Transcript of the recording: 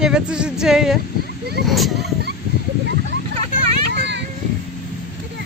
Nie wie, co się dzieje.